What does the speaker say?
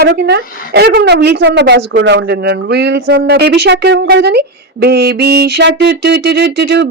পারো কিনা। এরকম না, wheels on the bus go round and round, wheels on the baby shark কিরকম করে জানি? Baby shark do do do do do do.